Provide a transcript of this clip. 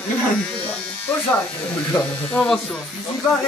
O Jacques. O François. Mi pare